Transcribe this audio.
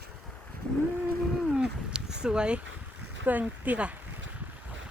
สวย เบิ่งติล่ะ